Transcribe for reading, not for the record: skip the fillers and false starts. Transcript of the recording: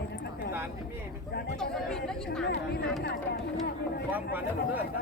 ความขวัญนะลูกเด้อ